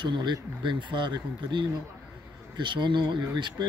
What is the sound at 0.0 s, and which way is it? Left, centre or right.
Speech, right.